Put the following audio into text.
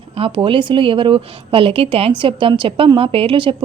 ఆ పోలీసులు ఎవరు? వాళ్ళకి thanks చెప్తాం, చెప్పమ్మా పేర్లు చెప్పు.